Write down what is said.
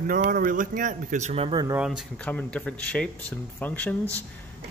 Neuron are we looking at? Because remember, neurons can come in different shapes and functions.